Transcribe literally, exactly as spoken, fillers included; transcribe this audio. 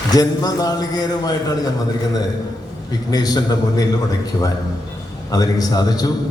ജന്മനാളികേരവുമായിട്ടാണ് ഞാൻ വന്നിരിക്കുന്നത് വിഘ്നേശ്വരന്റെ മുന്നിൽ ഉടയ്ക്കുവാൻ. അതെനിക്ക് സാധിച്ചു.